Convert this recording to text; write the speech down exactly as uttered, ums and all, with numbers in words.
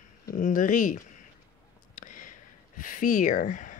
drie, vier.